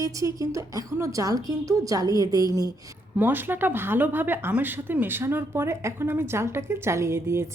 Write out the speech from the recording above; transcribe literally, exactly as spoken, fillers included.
দিয়েছি, কিন্তু এখনও জাল কিন্তু জ্বালিয়ে দেইনি। মশলাটা ভালোভাবে আমের সাথে মেশানোর পরে এখন আমি জালটাকে জ্বালিয়ে দিয়েছি।